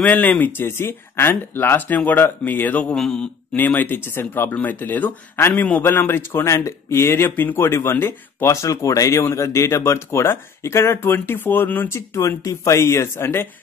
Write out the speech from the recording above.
Female name ఇచ్చేసి and last name కూడా మీ ఏదో ఒక నేమ్ అయితే ఇచ్చేసండి, ప్రాబ్లం అయితే లేదు. And me mobile number ఇచ్చుకోండి and area pin code ఇవ్వండి, postal code idea ఉంది కదా, date of birth కూడా ఇక్కడ 24 నుంచి 25 ఇయర్స్ అంటే.